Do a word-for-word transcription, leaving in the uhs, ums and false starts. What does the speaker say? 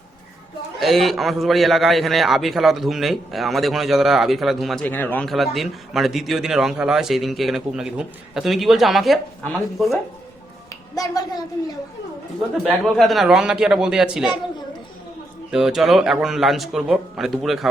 এই আমার শ্বশুরবাড়ি এলাকায় এখানে আবির খেলা অত ধুম নেই, আমাদের ওখানে যতটা আবির খেলার ধুম আছে, এখানে রং খেলার দিন মানে দ্বিতীয় দিনে রং খেলা হয়, সেই দিনকে এখানে খুব নাকি ধুম। তা তুমি কি বলছো আমাকে? আমাকে কি করবে? ব্যাট বল খেলাতে নিয়ে যাবো। কি বলতে ব্যাট বল খেলাতে না, রং নাকি একটা বলতে যাচ্ছিলে। ব্যাট বল খেলাতে। তো চলো এখন লাঞ্চ করবো, মানে দুপুরে খাওয়া।